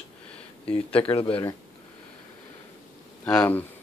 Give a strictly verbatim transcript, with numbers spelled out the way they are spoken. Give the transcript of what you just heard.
The thicker the better. Um,